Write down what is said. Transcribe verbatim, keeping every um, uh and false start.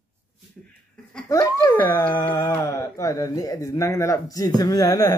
Tôi là nè thì năng là làm gì thế mà nè.